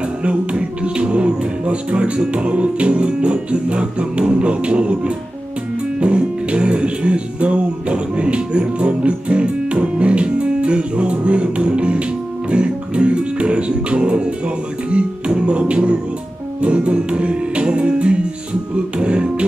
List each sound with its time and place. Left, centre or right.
0.2 s music: right